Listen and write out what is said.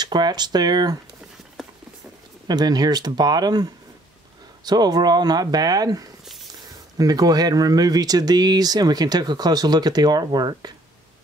Scratch there. And then here's the bottom. So overall, not bad. Let me go ahead and remove each of these and we can take a closer look at the artwork.